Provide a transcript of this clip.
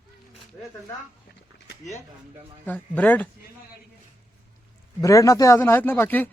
काय bread bread ना ते अजून आहेत ना बाकी?